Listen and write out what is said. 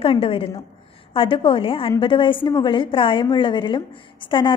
കണ്ടുവരുന്നു. അതുപോലെ 50 വയസ്സിന് മുകളിൽ പ്രായമുള്ളവരിലും സ്തനാർബുദം.